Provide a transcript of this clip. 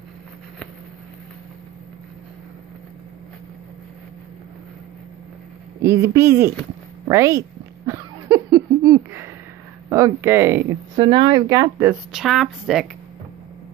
Easy peasy, right? Okay, so now I've got this chopstick.